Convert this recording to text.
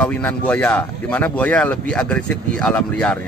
Kawinan buaya, di mana buaya lebih agresif di alam liarnya.